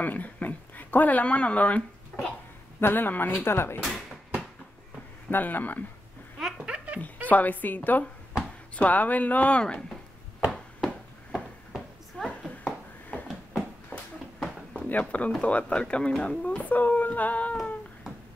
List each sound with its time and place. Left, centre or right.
0.0 s speech: left
2.1 s cough: centre
2.8 s speech: left
5.3 s speech: left
6.6 s giggle: centre
7.2 s speech: left
11.3 s a sound: centre
12.4 s a sound: centre
13.9 s a sound: left
14.9 s speech: left